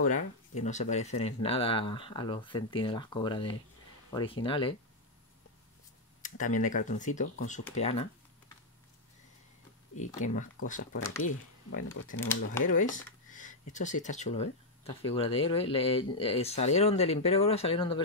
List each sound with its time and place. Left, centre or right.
0.0 s speech: centre
6.2 s speech: left
9.9 s speech: left
11.9 s speech: left
12.6 s speech: left